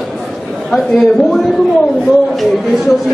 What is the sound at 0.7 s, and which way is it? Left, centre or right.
Speech, centre.